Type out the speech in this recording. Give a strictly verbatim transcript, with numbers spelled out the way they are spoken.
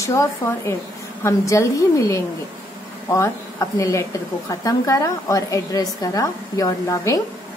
Sure for it. हम जल्द ही मिलेंगे। और अपने लेटर को खत्म करा और एड्रेस करा your loving.